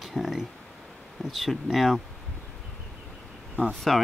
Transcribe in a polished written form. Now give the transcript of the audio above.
Okay, that should now, oh sorry.